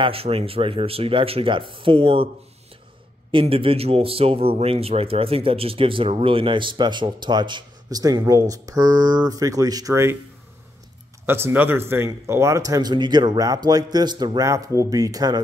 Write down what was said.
Rings right here. So you've actually got four individual silver rings right there. I think that just gives it a really nice special touch. This thing rolls perfectly straight. That's another thing. A lot of times when you get a wrap like this, the wrap will be kind of